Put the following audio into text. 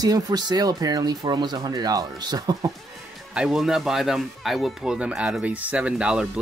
See them for sale apparently for almost $100. So I will not buy them. I will pull them out of a $7